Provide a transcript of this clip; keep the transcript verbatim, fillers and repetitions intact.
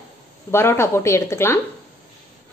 பரோட்டா போட்டு எடுத்துக்கலாம்.